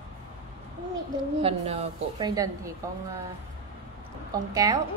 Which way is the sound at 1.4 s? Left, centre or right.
Right.